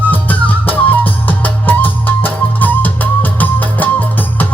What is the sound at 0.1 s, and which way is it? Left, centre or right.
Music, left.